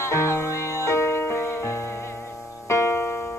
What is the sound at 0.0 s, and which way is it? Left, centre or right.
Music, left.